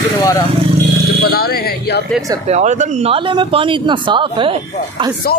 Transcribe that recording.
दोबारा जो पधारे हैं ये आप देख सकते हैं। और इधर नाले में पानी इतना साफ है। I saw।